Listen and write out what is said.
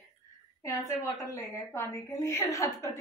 यहाँ से बॉटल ले गए पानी के लिए रात को।